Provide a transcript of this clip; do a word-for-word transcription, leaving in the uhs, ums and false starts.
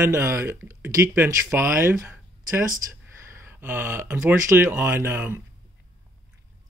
Uh, Geekbench five test. Uh, unfortunately, on um,